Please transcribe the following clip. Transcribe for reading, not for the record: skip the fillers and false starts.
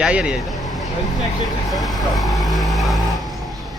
ಯಾವ ಏರಿಯಾ ಇದು?